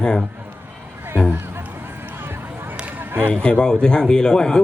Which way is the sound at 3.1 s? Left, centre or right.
Right.